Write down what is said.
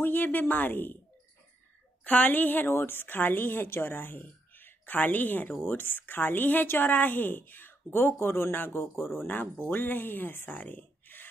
ये बीमारी। खाली है रोड्स, खाली है चौराहे, खाली है रोड्स, खाली है चौराहे, गो कोरोना, गो कोरोना बोल रहे हैं सारे।